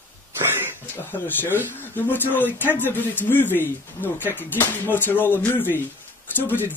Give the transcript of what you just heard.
Хорошо. Но Motorola когда будет movie? Ну, как give me Motorola movie. Кто будет?